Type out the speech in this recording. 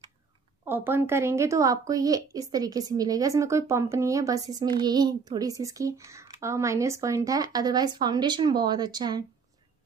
Open करेंगे तो आपको ये इस तरीके से मिलेगा। इसमें कोई पंप नहीं है, बस इसमें यही थोड़ी सी इसकी माइनस पॉइंट है, अदरवाइज़ फाउंडेशन बहुत अच्छा है।